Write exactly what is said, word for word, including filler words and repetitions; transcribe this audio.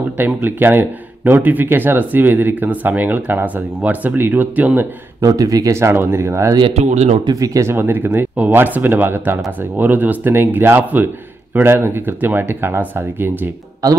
Time click ചെയ്യുകയാണെങ്കിൽ notification receive ചെയ്തിരിക്കുന്ന സമയങ്ങൾ കാണാൻ സാധിക്കും. വാട്സപ്പിൽ ഇരുപത്തിയൊന്ന് നോട്ടിഫിക്കേഷനാണ് വന്നിരിക്കുന്നത്. അതായത് ഏറ്റവും കൂടുതൽ നോട്ടിഫിക്കേഷൻ വന്നിരിക്കുന്നത് വാട്സപ്പിന്റെ ഭാഗത്താണ് കാണാൻ സാധിക്കും. ഓരോ ദിവസത്തിന്റെയും ഗ്രാഫ് ഇവിടെ നിങ്ങൾക്ക് കൃത്യമായിട്ട് കാണാൻ സാധിക്കുകയും ചെയ്യും. അതുപോലെ.